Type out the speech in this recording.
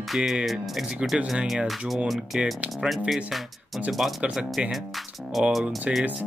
के एग्जीक्यूटिव्स हैं या जो उनके फ्रंट फेस हैं उनसे बात कर सकते हैं और उनसे इस।